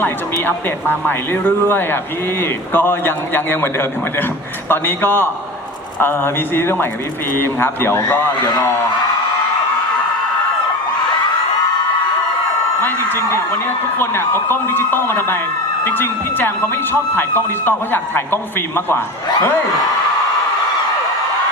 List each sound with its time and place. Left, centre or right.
0.4 s speech: left
13.1 s speech: left